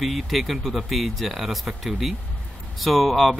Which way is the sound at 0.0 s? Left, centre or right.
Centre.